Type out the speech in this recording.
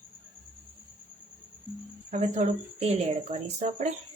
હવે થોડુંક તેલ એડ કરીશું આપણે.